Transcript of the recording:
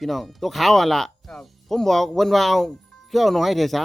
พี่น้อง ตัวขาวหั่นล่ะ ครับ ผมบอกเพิ่นว่าเอาเครื่องน้อยแท้